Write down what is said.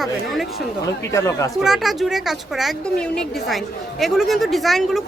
পাবেন, অনেক সুন্দর। অনেক পিটানো কাজ করা। পুরাটা জুড়ে কাজ করা, একদম ইউনিক ডিজাইন। এগুলো কিন্তু ডিজাইনগুলো।